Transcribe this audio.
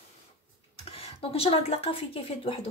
Donc ان شاء الله نتلاقاو في كيفية واحد.